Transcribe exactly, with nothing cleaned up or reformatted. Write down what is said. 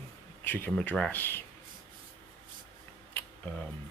Chicken madras. Um,